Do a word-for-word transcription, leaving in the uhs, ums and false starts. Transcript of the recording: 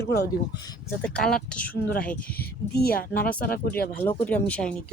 গুঁড়াও দিব, যাতে কালারটা সুন্দর আহে। দিয়া নাড়াচাড়া করিয়া ভালো করিয়া মিশাই নিতে।